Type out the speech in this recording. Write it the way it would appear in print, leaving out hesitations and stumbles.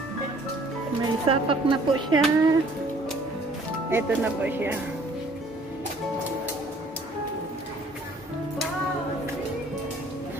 May sapak na po siya. Ito na po siya.